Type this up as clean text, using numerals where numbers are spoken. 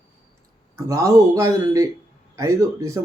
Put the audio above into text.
రాహు ఉగాది నుండి 5 డిసెంబర్.